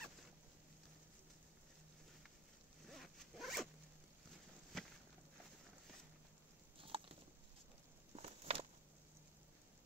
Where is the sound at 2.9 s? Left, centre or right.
Centre.